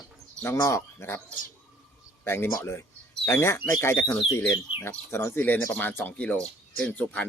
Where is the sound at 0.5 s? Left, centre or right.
Left.